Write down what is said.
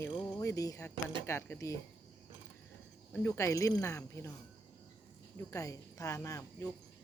โอ้ยดีค่ะบรรยากาศก็ดี มันอยู่ไกลริมน้ำพี่น้อง อยู่ไกลท่าน้ำอยู่